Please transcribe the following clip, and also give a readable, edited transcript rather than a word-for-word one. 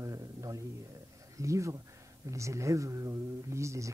Dans les livres, les élèves lisent des